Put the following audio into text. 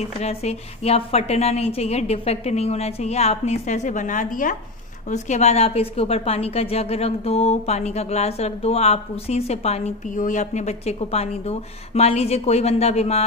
इस तरह से, या फटना नहीं चाहिए, डिफेक्ट नहीं होना चाहिए। आपने इस तरह से बना दिया, उसके बाद आप इसके ऊपर पानी का जग रख दो, पानी का ग्लास रख दो, आप उसी से पानी पियो या अपने बच्चे को पानी दो। मान लीजिए कोई बंदा बीमार।